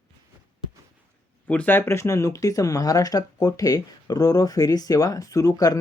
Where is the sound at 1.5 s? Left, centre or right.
Left.